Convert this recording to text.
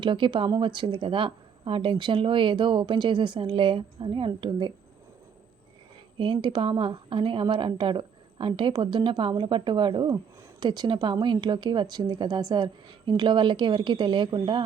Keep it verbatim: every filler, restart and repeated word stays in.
ఇంట్లోకి పాము వచ్చింది కదా, ఆ టెన్షన్లో ఏదో ఓపెన్ చేసేసానులే అని అంటుంది. ఏంటి పామా అని అమర్ అంటాడు. అంటే పొద్దున్న పాముల పట్టువాడు తెచ్చిన పాము ఇంట్లోకి వచ్చింది కదా సార్, ఇంట్లో వాళ్ళకి ఎవరికీ తెలియకుండా.